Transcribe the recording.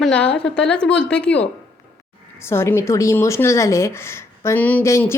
म्हणा, स्वतःलाच बोलतो की हो. सॉरी, मी थोडी इमोशनल झाले, पण ज्यांची.